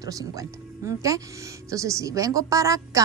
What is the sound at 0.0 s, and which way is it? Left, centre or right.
A woman's voice, centre.